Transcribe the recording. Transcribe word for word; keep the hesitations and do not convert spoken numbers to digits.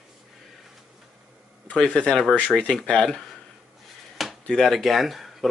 twenty-fifth anniversary ThinkPad. Do that again. But